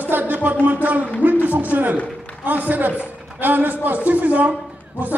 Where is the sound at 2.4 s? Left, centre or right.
Right.